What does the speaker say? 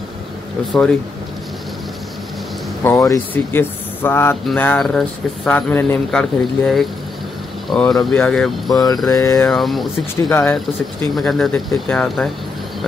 तो सॉरी। और इसी के साथ नया रश के साथ मैंने नेम कार्ड खरीद लिया एक। और अभी आगे बढ़ रहे हैं हम, 60 का है तो 60 में के अंदर देखते हैं क्या आता है।